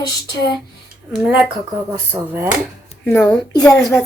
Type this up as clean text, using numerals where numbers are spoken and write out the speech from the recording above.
Jeszcze mleko kokosowe. No i zaraz.